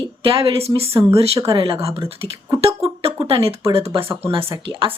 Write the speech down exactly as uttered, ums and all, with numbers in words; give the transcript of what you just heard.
त्यावेळेस मी संघर्ष करायला घाबरत होते की कुठं कुठं कुटानेत पडत बसा कुणासाठी असं.